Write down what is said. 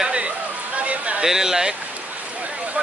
देने लायक।